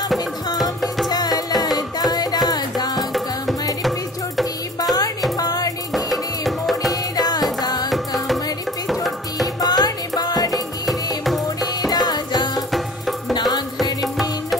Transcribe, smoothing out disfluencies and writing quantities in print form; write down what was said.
धाम चलता राजा, कमर पे चोटी बार बार गिरे मोरे राजा, कमर पे चोटी बार बार गिरे मोरे राजा। ना घर में।